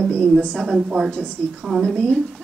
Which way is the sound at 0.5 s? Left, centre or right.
Centre.